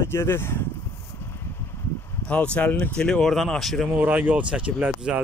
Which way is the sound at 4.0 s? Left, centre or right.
Right.